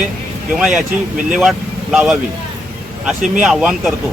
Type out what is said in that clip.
किंवा याची विल्हेवाट लावावी असे मी आवाहन करतो.